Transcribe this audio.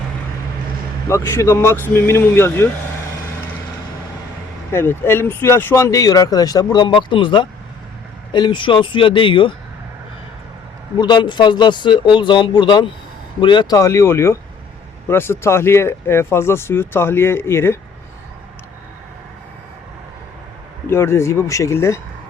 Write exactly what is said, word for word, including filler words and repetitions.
Bak, şurada maksimum minimum yazıyor. Evet, elim suya şu an değiyor arkadaşlar. Buradan baktığımızda elim şu an suya değiyor. Buradan fazlası olduğu zaman buradan buraya tahliye oluyor. Burası tahliye, fazla suyu tahliye yeri. Gördüğünüz gibi bu şekilde.